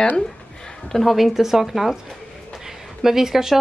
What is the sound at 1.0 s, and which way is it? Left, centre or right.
Speech, centre.